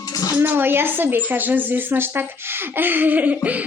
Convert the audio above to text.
Ну, я собі кажу, звісно ж так.